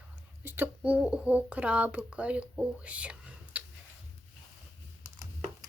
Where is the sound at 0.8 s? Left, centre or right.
Centre.